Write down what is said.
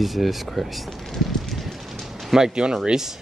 Jesus Christ. Mike, do you want to race?